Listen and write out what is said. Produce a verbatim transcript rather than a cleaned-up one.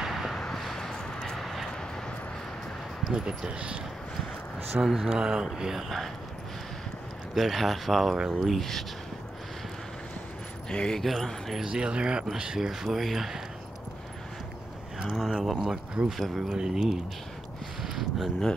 Look at this. The sun's not out yet. A good half hour at least. There you go. There's the other atmosphere for you. I don't know what more proof everybody needs than this.